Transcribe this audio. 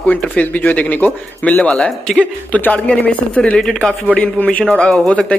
Interface भी जो है देखने को मिलने वाला है, ठीक है। तो चार्जिंग एनिमेशन से रिलेटेड काफी बड़ी इन्फॉर्मेशन और हो सकता है।